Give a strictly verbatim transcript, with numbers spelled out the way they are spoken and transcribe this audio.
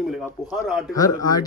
मिलेगा आपको, हर आर्टिकल अलग हर आर्ट। मिलेगा।